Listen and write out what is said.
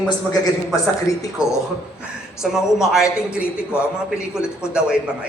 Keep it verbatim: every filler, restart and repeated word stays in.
Mas magagaling pa sa kritiko, sa mga umaarting kritiko, ang mga pelikula ko daw ay mga.